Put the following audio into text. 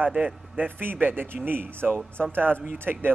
that feedback that you need. So sometimes when you take that